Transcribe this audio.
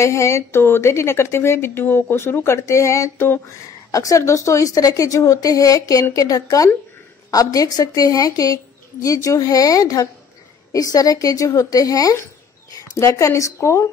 हैं। तो देरी न करते हुए वीडियो को शुरू करते हैं। तो अक्सर दोस्तों इस तरह के जो होते हैं केन के ढक्कन, आप देख सकते हैं कि ये जो है इस तरह के जो होते हैं ढक्कन, इसको।